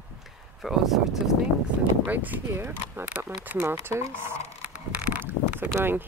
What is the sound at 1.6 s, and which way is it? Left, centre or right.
Speech, right.